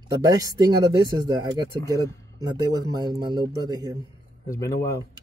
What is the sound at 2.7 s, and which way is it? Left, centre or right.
Speech, centre.